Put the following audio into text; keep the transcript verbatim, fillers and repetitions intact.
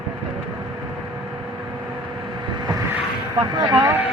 Pah apa?